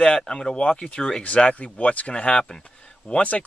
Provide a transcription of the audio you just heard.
That I'm going to walk you through exactly what's going to happen. Once I